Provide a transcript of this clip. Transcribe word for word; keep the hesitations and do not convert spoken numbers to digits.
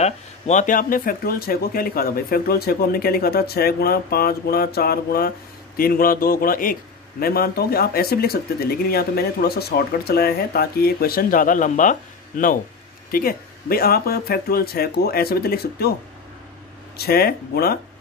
वहाँ पे आपने फैक्टोरियल छः को क्या लिखा था भाई, फैक्टोरियल छः को हमने क्या लिखा था, छः गुणा पाँच गुणा चार गुणा तीन गुणा दो गुणा एक। मैं मानता हूँ कि आप ऐसे भी लिख सकते थे, लेकिन यहाँ पे मैंने थोड़ा सा शॉर्टकट चलाया है ताकि ये क्वेश्चन ज़्यादा लंबा ना हो, ठीक है भाई। आप फैक्टोरियल छः को ऐसे भी तो लिख सकते हो, छः गुणा।